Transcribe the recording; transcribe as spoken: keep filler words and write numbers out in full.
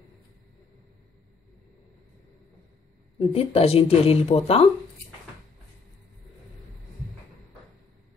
ندي الطاجين ديالي للبوطه.